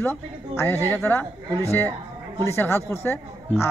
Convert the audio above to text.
আয়া সেটা তারা পুলিশের কাজ করছে।